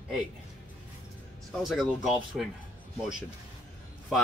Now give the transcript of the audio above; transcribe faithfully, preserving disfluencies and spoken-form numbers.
eight. It's almost like a little golf swing motion. Five.